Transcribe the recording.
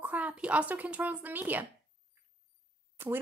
Crap. He also controls the media. We